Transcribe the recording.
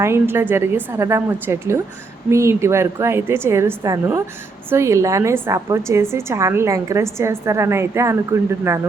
ఇంట్లో జరిగే సరదా ముచ్చట్లు మీ ఇంటి వరకు అయితే చేరుస్తాను. సో ఇలానే సపోర్ట్ చేసి ఛానల్ ఎంకరేజ్ చేస్తారని అయితే అనుకుంటున్నాను.